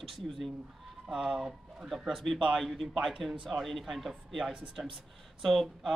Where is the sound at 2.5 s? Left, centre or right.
Centre.